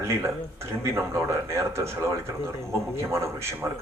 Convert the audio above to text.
பள்ளியில் திரும்பி நம்மளோட நேரத்தை செலவழிக்கிறது ரொம்ப முக்கியமான ஒரு விஷயமா இருக்குது.